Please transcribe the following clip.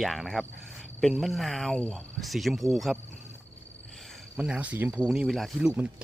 อย่างนะครับ เป็นมะนาวสีชมพูครับ มะนาวสีชมพูนี่เวลาที่ลูกมัน